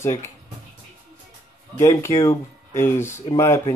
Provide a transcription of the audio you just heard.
GameCube is, in my opinion,